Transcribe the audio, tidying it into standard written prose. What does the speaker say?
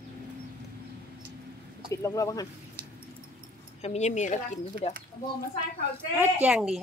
ปิดลงแล้วบ้างคะ ให้มีเมียเรากินอยู่ผู้เดียว แจ้งดี